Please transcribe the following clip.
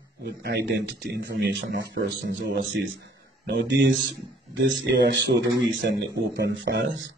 with identity information of persons overseas. Now this area shows the recently opened files.